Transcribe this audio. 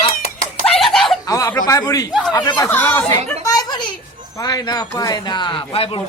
আপনার পায়ে পড়ি, আপনার পায়ে সালাম আছে। পায়ে পড়ি। পায় না, পায় না, পায়ে পড়বো।